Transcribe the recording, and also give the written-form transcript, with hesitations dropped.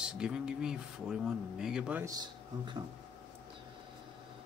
It's giving me 41 megabytes. How come?